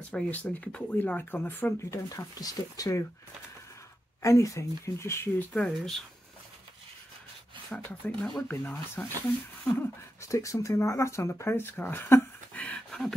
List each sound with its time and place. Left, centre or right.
0.1 s speech: centre
1.8 s speech: left
4.2 s speech: left
5.7 s speech: centre
7.7 s speech: centre
10.2 s speech: left
12.6 s a sound: centre